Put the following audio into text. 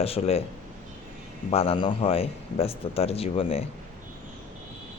আসলে বানানো হয় ব্যস্ততার জীবনে।